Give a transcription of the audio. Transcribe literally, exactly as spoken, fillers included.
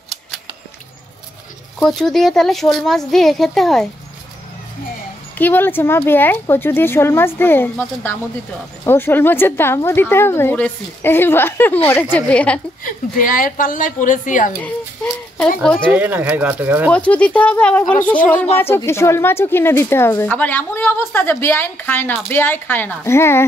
কচু দিয়ে তাহলে শোল মাছ দিয়ে খেতে হয়। কি বলেছে মা বেয়ায়? কচু দিয়ে শোল মাছ দিয়ে? শোল মাছের দামও দিতে হবে। ও শোল মাছের দামও দিতে হবে। এইবার মরেছে বেয়ান, বেয়ায়ের পাল্লায় পড়েছি আমি। কচু কচু দিতে হবে, আবার বলেছে শোল মাছও শোল মাছও কিনে দিতে হবে। আবার এমনই অবস্থা যে বেআইন খায় না, বেআই খায় না। হ্যাঁ।